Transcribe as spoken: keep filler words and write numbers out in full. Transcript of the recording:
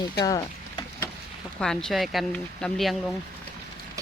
นี่ก็ พ่อควานช่วยกันลำเลียงลง